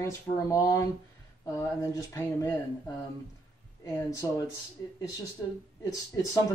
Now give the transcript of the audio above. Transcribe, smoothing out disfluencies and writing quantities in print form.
Transfer them on, and then just paint them in. And so it's something.